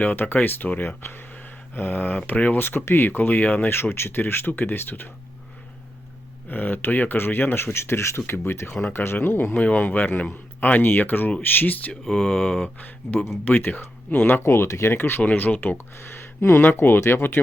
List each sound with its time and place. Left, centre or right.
0.0 s speech: left
2.6 s speech: left
3.9 s speech: left
6.5 s speech: left
9.6 s speech: left
12.0 s mantra: centre
12.6 s speech: left
14.4 s speech: left
15.2 s speech: left
16.0 s speech: left